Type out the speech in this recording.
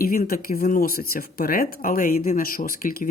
І він таки виноситься вперед, але єдине, що оскільки